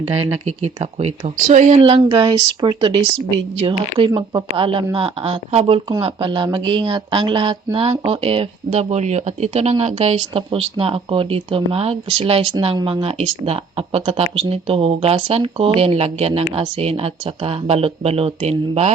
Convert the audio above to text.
Dahil nakikita ko ito. So ayan lang guys for today's video. Ako'y magpapaalam na at habol ko nga pala, mag-iingat ang lahat ng OFW. At ito na nga guys, tapos na ako dito mag-slice ng mga isda. At pagkatapos nito, hugasan ko, then lagyan ng asin at saka balot-balutin. Bye!